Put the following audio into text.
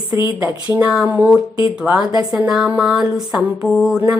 శ్రీ దక్షిణామూర్తి ద్వాదశ నామాలు సంపూర్ణం.